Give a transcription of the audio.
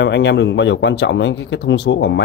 Anh em đừng bao giờ quan trọng đến cái thông số của máy.